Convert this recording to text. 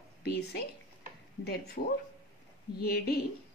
BC. Therefore, AD